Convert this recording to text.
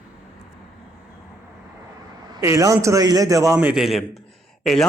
Elantra ile devam edelim.